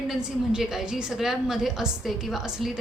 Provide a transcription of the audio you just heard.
Dependency म्हणजे काय, जी सगळ्यांमध्ये असते किंवा असली.